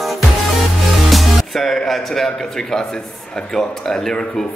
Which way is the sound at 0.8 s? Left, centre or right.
Centre.